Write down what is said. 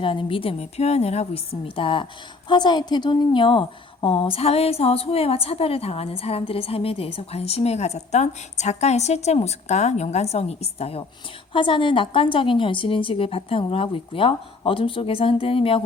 믿음을 표현을 하고 있습니다. 화자의 태도는요, 사회에서 소외와 차별을 당하는 사람들의 삶에 대해서 관심을 가졌던 작가의 실제 모습과 연관성이 있어요. 화자는 낙관적인 현실인식을 바탕으로 하고 있고요. 어둠 속에서 흔들리며